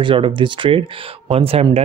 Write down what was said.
out of this trade. Once I'm done,